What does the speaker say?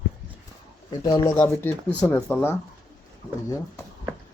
এটা হলো গাভীটির পিছনের তলা, এই যে।